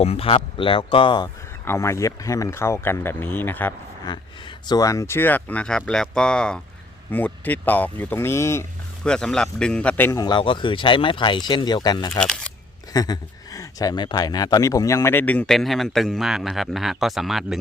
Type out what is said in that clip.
ผมพับแล้วก็เอามาเย็บให้มันเข้ากันแบบนี้นะครับ ส่วนเชือกนะครับแล้วก็หมุดที่ตอกอยู่ตรงนี้เพื่อสำหรับดึงผ้าเต็นท์ของเราก็คือใช้ไม้ไผ่เช่นเดียวกันนะครับ ใช้ไม้ไผ่นะตอนนี้ผมยังไม่ได้ดึงเต็นท์ให้มันตึงมากนะครับนะฮะก็สามารถดึง